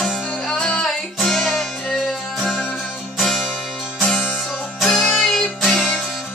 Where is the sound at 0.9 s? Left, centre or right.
Centre.